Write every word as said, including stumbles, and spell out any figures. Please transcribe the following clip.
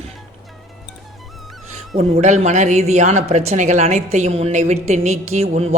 உன் உடல் மன ரீதியான பிரச்சனைகள் அனைத்தையும் உன்னை விட்டு நீக்கி உன்.